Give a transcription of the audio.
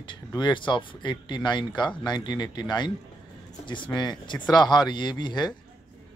Duets of 89 का 1989, जिसमें चित्राहार ये भी है।